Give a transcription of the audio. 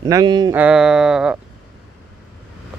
និងអឺ។